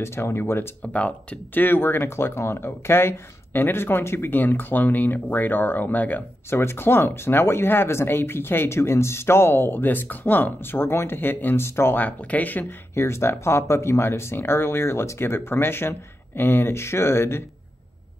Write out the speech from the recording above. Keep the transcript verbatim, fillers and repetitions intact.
Is telling you what it's about to do. We're gonna click on okay, and it is going to begin cloning Radar Omega. So it's cloned. So now what you have is an A P K to install this clone. So we're going to hit install application. Here's that pop-up you might have seen earlier. Let's give it permission, and it should